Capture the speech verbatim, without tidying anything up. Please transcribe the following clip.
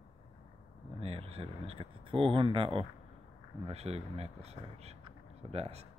Där nere ser du, den ska till tvåhundra och hundratjugo meters höjd. Så där.